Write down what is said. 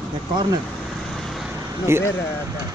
The corner. No, where the